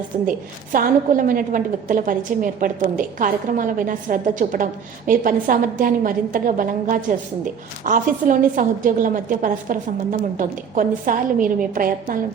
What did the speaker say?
చేస్తుంది. సానుకూలమైనటువంటి వ్యక్తుల పరిచయం ఏర్పడుతుంది. కార్యక్రమాలపైన శ్రద్ధ చూపడం మీ పని సామర్థ్యాన్ని మరింతగా బలంగా చేస్తుంది. ఆఫీసులోని సహోద్యోగుల మధ్య పరస్పర సంబంధం ఉంటుంది. కొన్నిసార్లు మీరు మీ ప్రయత్నాలను